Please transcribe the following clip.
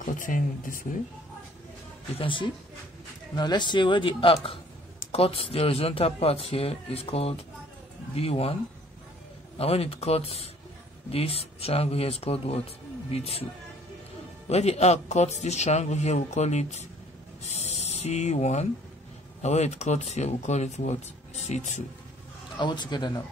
Cutting this way, you can see. Now let's say where the arc cuts the horizontal part here is called B1, and when it cuts this triangle here is called what? B2. Where the arc cuts this triangle here, we call it C1, and where it cuts here, we call it what? C2. Are we together now?